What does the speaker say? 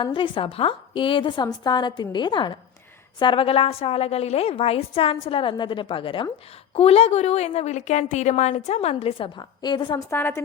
മന്ത്രിസഭ ഏത് സംസ്ഥാനത്തിന്റേതാണ്? സർവകലാശാലകളിലെ vice chancellor എന്നതിന് പകരം കുലഗുരു എന്ന് വിളിക്കാൻ തീരുമാനിച്ച മന്ത്രിസഭ ഏത് സംസ്ഥാനത്തിന്റെ?